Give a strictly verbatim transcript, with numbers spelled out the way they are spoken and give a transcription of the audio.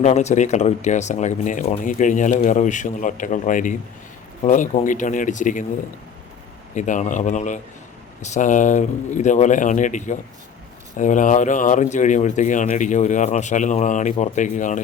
അതുകൊണ്ടാണ് ചെറിയ കളർ വ്യത്യാസങ്ങളൊക്കെ. പിന്നെ ഉണങ്ങിക്കഴിഞ്ഞാൽ വേറെ വിഷയമൊന്നുമില്ല, ഒറ്റ കളറായിരിക്കും. നമ്മൾ കോൺക്രീറ്റ് ആണി അടിച്ചിരിക്കുന്നത് ഇതാണ്. അപ്പോൾ നമ്മൾ ഇതേപോലെ ആണി അടിക്കുക. അതേപോലെ ആ ഒരു ആറിഞ്ച് കഴിയുമ്പോഴത്തേക്ക് ആണി അടിക്കുക. ഒരു കാരണവശാലും നമ്മൾ ആണി പുറത്തേക്ക് കാണില്ല.